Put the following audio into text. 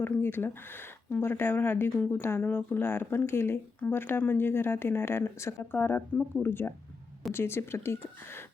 करून घेतलं. उंबरठ्यावर हळदी कुंकू, तांदूळ व फुलं अर्पण केले. उंबरठा म्हणजे घरात येणाऱ्या सकारात्मक ऊर्जेचे प्रतीक.